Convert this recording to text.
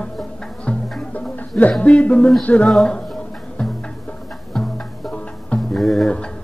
الحبيب من سرا.